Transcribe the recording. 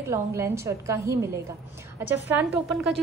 Long length shirt का ही मिलेगा। अच्छा, फ्रंट ओपन का जो